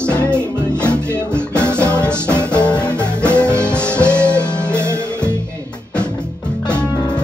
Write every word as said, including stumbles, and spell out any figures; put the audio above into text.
Same. You can lose all your sleep or even go insane.